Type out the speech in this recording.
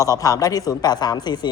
สอบถามได้ที่ 083 44